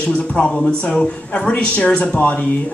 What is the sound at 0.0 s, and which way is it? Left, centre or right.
Speech, left.